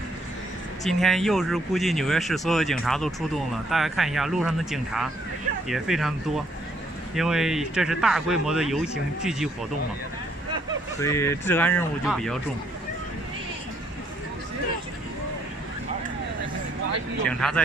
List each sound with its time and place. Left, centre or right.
0.8 s speech: centre
11.0 s speech: centre
17.3 s speech: centre